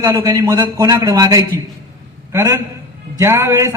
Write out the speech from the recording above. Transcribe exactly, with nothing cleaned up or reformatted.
तालुक्याने मदत कोणाकडे मागायची? कारण ज्या वेळेस.